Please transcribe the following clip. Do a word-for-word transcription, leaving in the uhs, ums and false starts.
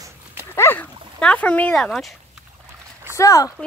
Not for me that much. So, we